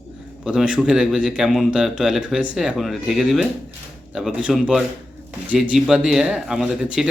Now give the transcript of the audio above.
প্রথমে শুকে দেখবে যে কেমন তার টয়লেট হয়েছে, এখন এটা ঢেকে দিবে। তারপর কিছুক্ষণ পর যে জিহ্বা দিয়ে আমাদেরকে চেটে।